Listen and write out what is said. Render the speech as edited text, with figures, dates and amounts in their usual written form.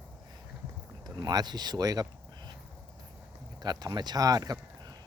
ต้นไม้สวยๆครับ บรรยากาศธรรมชาติครับ